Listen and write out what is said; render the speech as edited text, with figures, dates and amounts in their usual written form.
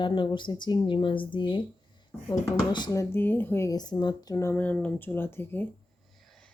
রান্না করছি চিংড়ি মাছ দিয়ে, অল্প মশলা দিয়ে হয়ে গেছে, মাত্র নামায় আনলাম চুলা থেকে।